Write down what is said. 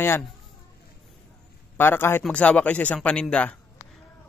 Yan. Para kahit magsawa kayo sa isang paninda,